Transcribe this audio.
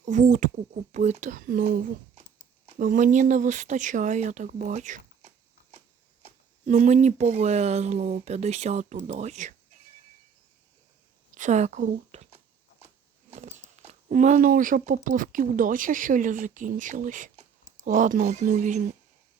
Вудку купити нову. Бо мені не вистачає, я так бачу. Ну, мені повезло, 50 удач. Це круто. У мене вже поплавки удача, що ли, закінчились. Ладно, одну візьму.